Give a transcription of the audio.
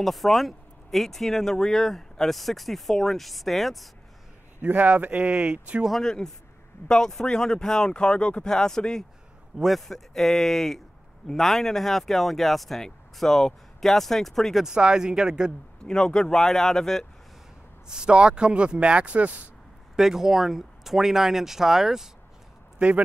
In the front, 18 in the rear at a 64-inch stance. You have a 200 and about 300 pound cargo capacity with a 9.5 gallon gas tank. So gas tank's pretty good size. You can get a good, good ride out of it. Stock comes with Maxxis Bighorn 29-inch tires. They've been